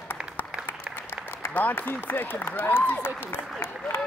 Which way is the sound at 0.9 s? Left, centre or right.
Centre.